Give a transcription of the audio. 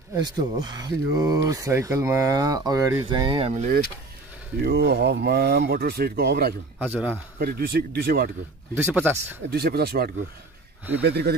यस्तो हो, यो साइकलमा अगाडि चाहिँ हामीले यो हबमा मोटर सेटको हब राख्यौँ। हजुर। कति 200 वाटको, 250 250 वाटको। यो ब्याट्री कति?